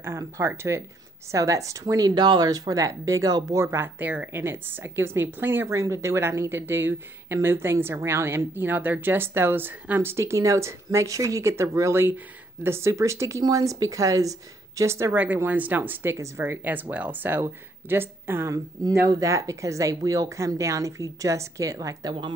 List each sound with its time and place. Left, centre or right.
0.4 s a woman's voice: right
3.5 s a woman's voice: right
4.0 s a woman's voice: right
10.1 s a woman's voice: right
15.1 s a woman's voice: right
18.5 s speech: right